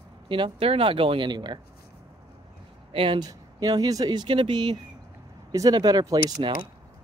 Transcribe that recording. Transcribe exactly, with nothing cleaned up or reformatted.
You know, they're not going anywhere. And, you know, he's, he's gonna be, he's in a better place now.